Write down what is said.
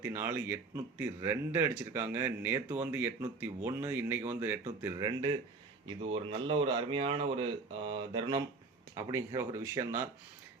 4 802 அடிச்சிருக்காங்க. நேற்று வந்து 801, இன்றைக்கி வந்து 802. இது ஒரு நல்ல ஒரு அருமையான ஒரு தருணம் அப்படிங்கிற ஒரு விஷயந்தான்.